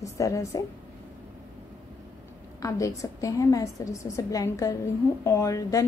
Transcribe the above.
इस तरह से आप देख सकते हैं मैं इस तरह से उसे ब्लेंड कर रही हूँ। और then